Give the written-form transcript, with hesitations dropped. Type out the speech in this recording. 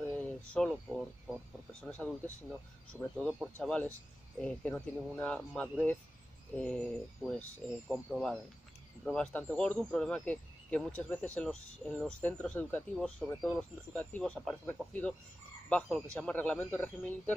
solo por persones adultes, sino sobre todo por chavales que no tienen una madurez, pues, comprobada. Un problema bastante gordu, un problema que muchas veces en los centros educativos, sobre todo los centros educativos, aparece recogido bajo lo que se llama Reglamento de Régimen Interno.